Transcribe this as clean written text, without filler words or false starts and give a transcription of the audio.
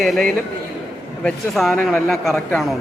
ഇലയിലും വെച്ച സാധനങ്ങളെല്ലാം കറക്റ്റാണോ.